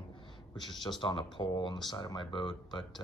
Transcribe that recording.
which is just on a pole on the side of my boat. But